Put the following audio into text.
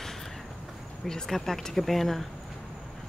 We just got back to Cabana.